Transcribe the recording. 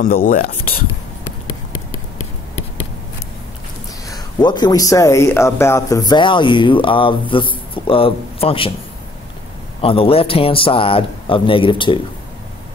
The left. What can we say about the value of the function on the left-hand side of negative 2?